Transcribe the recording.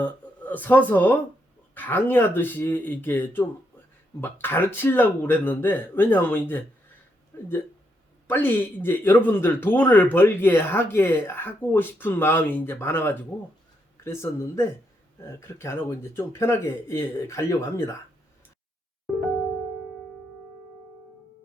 서서 강의하듯이 이렇게 좀 막 가르치려고 그랬는데, 왜냐하면 이제 빨리 이제 여러분들 돈을 벌게 하게 하고 싶은 마음이 이제 많아가지고 그랬었는데, 그렇게 안 하고 이제 좀 편하게, 예, 가려고 합니다.